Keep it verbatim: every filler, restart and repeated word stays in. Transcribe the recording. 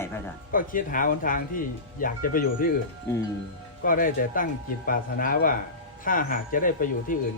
พระอาจารย์ ก็คิดหาหนทางที่อยากจะไปอยู่ที่อื่น อืม ก็ได้แต่ตั้งจิตปรารถนาว่าถ้าหากจะได้ไปอยู่ที่อื่น